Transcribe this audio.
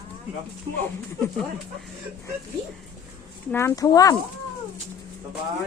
น้ำท่วม น้ำท่วม สบาย